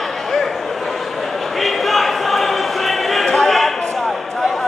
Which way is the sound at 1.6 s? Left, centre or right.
Centre.